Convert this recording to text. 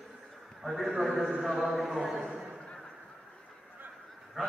Победу одержал.